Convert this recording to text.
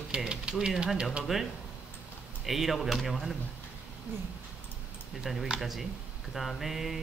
이렇게 join을 한 녀석을 A라고 명명을 하는 거야. 네. 일단 여기까지. 그 다음에.